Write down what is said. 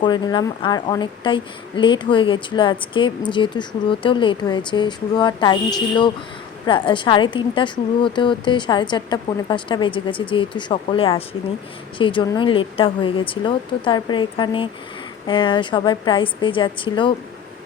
করে নিলাম। আর অনেকটাই লেট হয়ে গেছিলো আজকে, যেহেতু শুরু হতেও লেট হয়েছে। শুরু হওয়ার টাইম ছিল প্রায় 3:30, শুরু হতে হতে 4:30 4:45 বেজে গেছে, যেহেতু সকলে আসেনি সেই জন্যই লেটটা হয়ে গেছিলো। তো তারপরে এখানে সবাই প্রাইজ পেয়ে যাচ্ছিলো।